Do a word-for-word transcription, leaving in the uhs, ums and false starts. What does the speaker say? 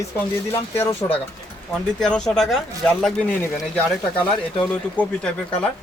Discount দিয়ে দিলাম তেরোশো টাকা, অনলি তেরোশো টাকা। যার লাগবে নিয়ে নেবেন। এই যে আরেকটা কালার, এটা হলো একটু কপি টাইপের কালার।